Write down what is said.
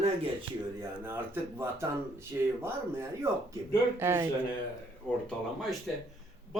Geçiyor yani artık vatan şeyi var mı yani? Yok gibi. 400 sene ortalama işte.